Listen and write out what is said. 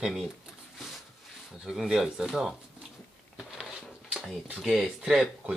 시스템이 적용되어 있어서 이 두 개의 스트랩.